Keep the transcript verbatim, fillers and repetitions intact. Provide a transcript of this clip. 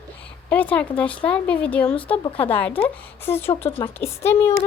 Evet arkadaşlar, bir videomuz da bu kadardı. Sizi çok tutmak istemiyorum.